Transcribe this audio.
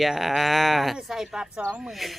ยา ไม่ใส่ปรับ20,000